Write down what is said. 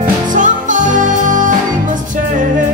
Somebody must change.